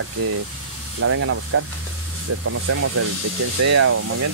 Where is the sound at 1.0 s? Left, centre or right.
Right.